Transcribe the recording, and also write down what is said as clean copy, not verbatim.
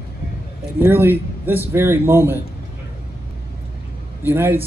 At nearly this very moment, the United